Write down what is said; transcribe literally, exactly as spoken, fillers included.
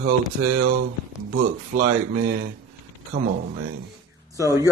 Hotel, book flight, man. Come on, man. So you.